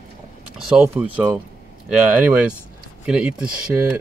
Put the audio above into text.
Soul food, so yeah, anyways, gonna eat this shit.